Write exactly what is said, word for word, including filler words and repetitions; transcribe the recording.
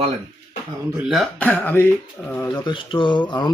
বলেন। আলহামদুলিল্লাহ, আমি আহ, যথেষ্ট আনন্দ।